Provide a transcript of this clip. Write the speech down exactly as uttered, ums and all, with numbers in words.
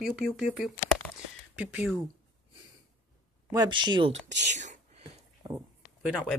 Pew, pew, pew, pew. Pew, pew. Web shield. Oh, wait, not web.